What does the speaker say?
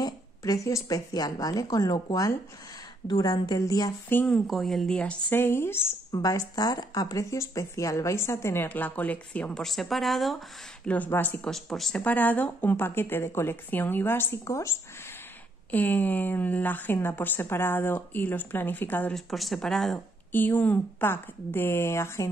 Precio especial, ¿vale? Con lo cual, durante el día 5 y el día 6 va a estar a precio especial. Vais a tener la colección por separado, los básicos por separado, un paquete de colección y básicos, en la agenda por separado y los planificadores por separado y un pack de agenda.